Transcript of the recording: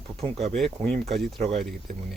부품값에 공임까지 들어가야 되기 때문에.